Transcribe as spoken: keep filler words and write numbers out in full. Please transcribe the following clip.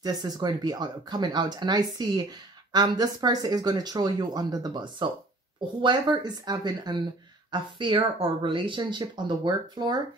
This is going to be uh, coming out. And I see um, this person is going to throw you under the bus. So whoever is having an affair or relationship on the work floor,